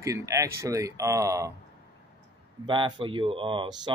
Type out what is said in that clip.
Can actually buy for your.